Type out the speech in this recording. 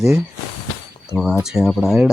તો આ છે આપણા.